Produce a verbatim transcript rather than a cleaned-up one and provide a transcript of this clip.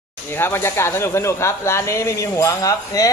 นี่ครับบรรยากาศสนุกสนุกครับ ร้านนี้ไม่มีหวงครับนี่